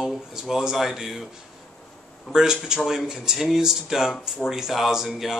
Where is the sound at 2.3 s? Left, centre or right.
Centre.